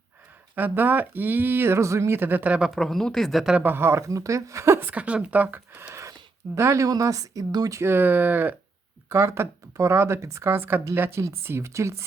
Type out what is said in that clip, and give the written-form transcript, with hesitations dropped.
Да, і розуміти, де треба прогнутись, де треба гаркнути, скажімо так. Далі у нас ідуть карта, порада, підсказка для тільців. Тільці.